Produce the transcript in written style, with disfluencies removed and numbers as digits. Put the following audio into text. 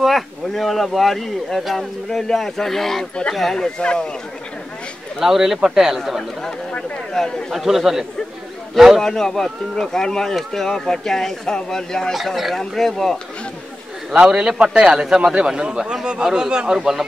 हुनेवाला बुहारी राम्रै ल्याएछ, ल्याउ पट्याइहालेछ। लाउरेले पट्याइहालेछ भन्नु त। अनि ठुलो सरले के गर्नु अब, तिम्रो घरमा यस्तै हो, पट्याएछ अब ल्याएछ, राम्रै भयो। लाउरेले पट्याइहालेछ मात्रै भन्नु नि भयो, अरू भन्नु।